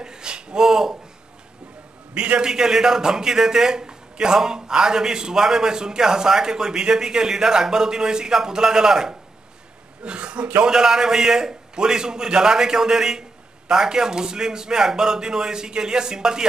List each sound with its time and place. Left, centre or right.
0.0 s a sound: centre
2.1 s a man's voice: right
10.0 s speech: right
10.6 s a man's voice: centre